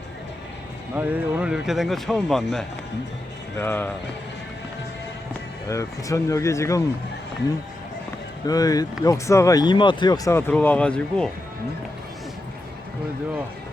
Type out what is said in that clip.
나 오늘 이렇게 된 거 처음 봤네. 응? 야, 부천역이 지금, 응? 여기 역사가 이마트 역사가 들어와 가지고, 응? 그저.